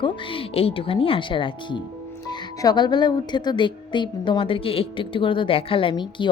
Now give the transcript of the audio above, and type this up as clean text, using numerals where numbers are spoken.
এইটুখানি আশা রাখি। সকালবেলা উঠে তো দেখতেই তোমাদেরকে একটু একটু করে তো দেখালামই কি।